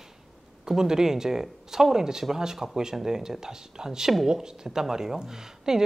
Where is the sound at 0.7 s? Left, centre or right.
Centre.